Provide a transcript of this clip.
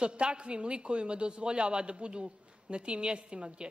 Takvim likovima dozvoljava da budu na tim mjestima gdje.